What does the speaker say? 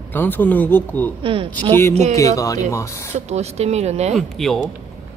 断層の動く地形模型があります。ちょっと押してみるね。うん、いいよ。